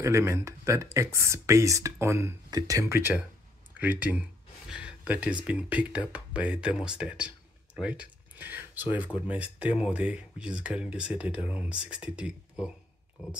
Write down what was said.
Element that acts based on the temperature reading that has been picked up by a thermostat, right? So I've got my thermo there, which is currently set at around 60 well, I would